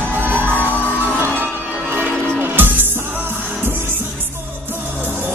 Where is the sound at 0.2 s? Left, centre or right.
Right.